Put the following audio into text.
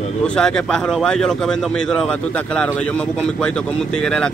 Tú sabes que para robar yo lo que vendo mi droga, tú estás claro que yo me busco mi cuarto como un tigre de la